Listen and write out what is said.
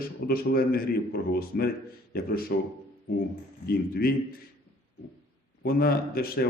Одошалений гріб, торгову смерть, я прийшов у дім твій. Вона дешева.